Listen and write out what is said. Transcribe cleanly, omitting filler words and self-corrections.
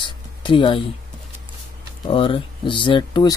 3i और z2।